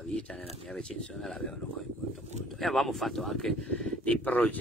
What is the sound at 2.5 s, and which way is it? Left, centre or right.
Speech, centre.